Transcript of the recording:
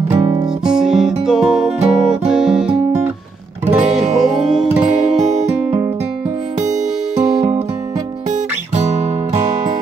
是多麼的美好。